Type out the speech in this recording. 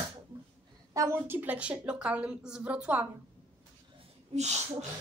Na multiplexie lokalnym z Wrocławia.